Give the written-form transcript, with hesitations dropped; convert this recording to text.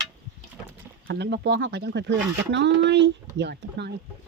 คันมันบ่พอเฮาก็จั่งค่อยเพิ่มจักหน่อย หยอดจักหน่อย